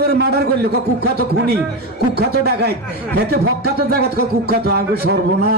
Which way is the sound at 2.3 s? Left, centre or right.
Right.